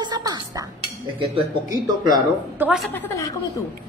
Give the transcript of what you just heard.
Esa pasta. Es que esto es poquito, claro. Toda esa pasta te la has comido tú.